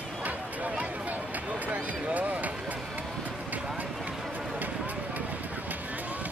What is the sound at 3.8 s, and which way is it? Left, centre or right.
Run, right.